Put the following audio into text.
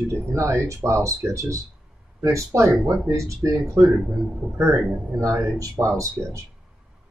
You to NIH Biosketches and explain what needs to be included when preparing an NIH biosketch.